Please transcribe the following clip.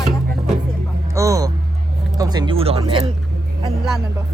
เออ ต้มเส้นอยู่อุดร ต้มเส้น อันร้านนั้นบ่